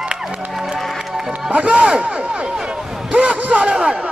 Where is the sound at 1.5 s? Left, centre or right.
Right.